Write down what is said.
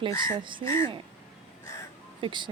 Place చేసి fix.